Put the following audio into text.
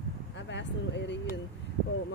I've asked little Eddie and well, my